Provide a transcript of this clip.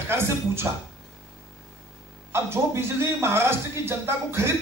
सरकार से पूछा, अब जो बिजली महाराष्ट्र की जनता को खरीद।